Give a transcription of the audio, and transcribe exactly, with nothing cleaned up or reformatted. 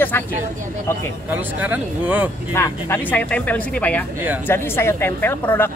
Sakit. Oke. Kalau sekarang, wow. Gini, gini, Nah, tadi saya tempel di sini, Pak ya. Iya. Jadi saya tempel produk.